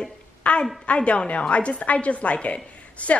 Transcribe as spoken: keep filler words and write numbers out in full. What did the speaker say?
I, I don't know. I just, I just like it. So.